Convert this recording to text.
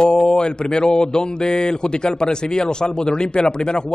El primero donde el Juticalpa recibía los Albos del Olimpia, la primera jugada.